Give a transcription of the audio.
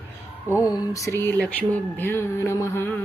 ॐ श्री लक्ष्मीभ्यः नमः.